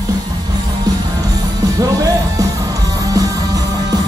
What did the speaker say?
Little bit.